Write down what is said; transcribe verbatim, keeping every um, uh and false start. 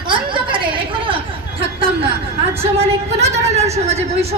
অন্ধকারে এখনো থাকতাম না। আজ সমানে কোনো ধরনের সমাজে বৈষম্য।